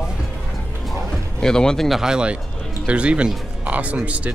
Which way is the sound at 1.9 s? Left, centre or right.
Centre.